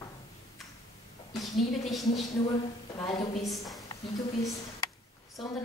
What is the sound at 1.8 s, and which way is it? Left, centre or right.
Speech, centre.